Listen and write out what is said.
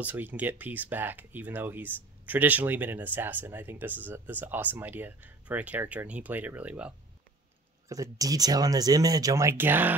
So he can get peace back, even though he's traditionally been an assassin. I think this is an awesome idea for a character, and he played it really well. Look at the detail in this image. Oh my god.